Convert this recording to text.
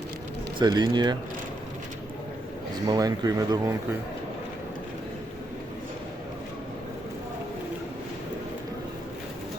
Це лінія з маленькою медогонкою.